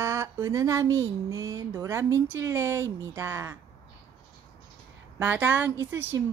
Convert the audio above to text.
은은함이 있는 노란 민찔레입니다. 마당 있으신